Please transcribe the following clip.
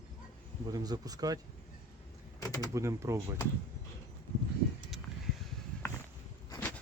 Будемо запускати і будемо пробувати.